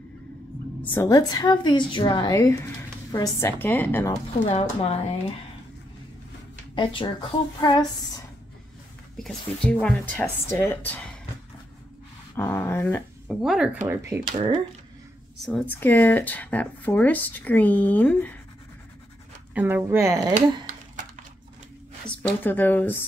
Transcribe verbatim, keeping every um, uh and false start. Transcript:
So let's have these dry for a second, and I'll pull out my Etchr cold press because we do want to test it on watercolor paper. So let's get that forest green and the red, because both of those